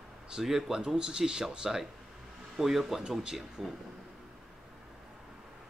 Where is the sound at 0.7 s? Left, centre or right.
Centre.